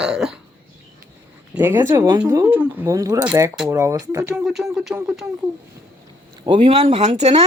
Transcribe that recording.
দেখেছো বন্ধুরা, দেখো ওর অবস্থা। অভিমান ভাঙছে না।